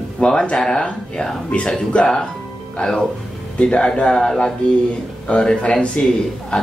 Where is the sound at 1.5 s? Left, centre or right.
Left.